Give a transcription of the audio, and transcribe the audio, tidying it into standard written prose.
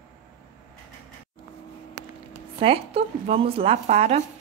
Certo? Vamos lá para